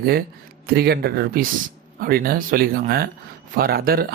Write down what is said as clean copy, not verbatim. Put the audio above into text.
₹300 அப்படின்னு சொல்லியிருக்காங்க. For other.